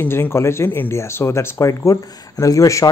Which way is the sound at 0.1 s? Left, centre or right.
Left.